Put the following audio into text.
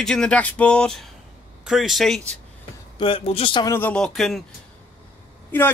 In the dashboard, crew seat, but we'll just have another look. And you know,